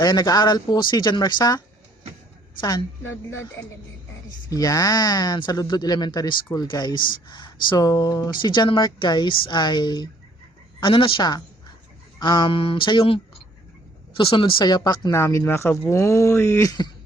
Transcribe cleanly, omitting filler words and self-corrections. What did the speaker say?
Ayan, nag-aaral po si John Mark sa? Saan? Lodlod Elementary School. Yan, sa Ludlod Elementary School, guys. So, si John Mark, guys, ay ano na siya? Siya yung susunod sa yapak namin, mga kaboy.